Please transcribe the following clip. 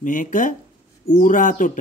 මේක ඌරා තොට.